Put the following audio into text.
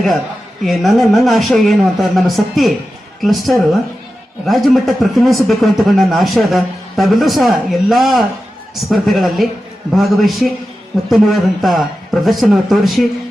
ನನ್ನ ಆಶಯ ಏನು ಅಂತ, ನಮ್ಮ ಸತ್ತಿ ಕ್ಲಸ್ಟರ್ ರಾಜ್ಯ ಮಟ್ಟ ಪ್ರತಿನಿಧಿಸಬೇಕು ಅಂತ ನನ್ನ ಆಶಯ ಅದ. ತಾವೆಲ್ಲರೂ ಸಹ ಎಲ್ಲ ಸ್ಪರ್ಧೆಗಳಲ್ಲಿ ಭಾಗವಹಿಸಿ ಉತ್ತಮವಾದಂಥ ಪ್ರದರ್ಶನ ತೋರಿಸಿ.